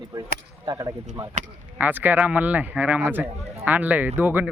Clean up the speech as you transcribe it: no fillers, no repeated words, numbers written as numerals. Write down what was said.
टाकाटाकीतच mark. आज काय रामाला नाही, रामाचं आणलंय दोघं.